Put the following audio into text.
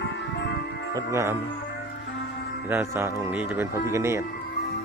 งดงาม ด้านซ้ายตรงนี้จะเป็นพระพิฆเนศ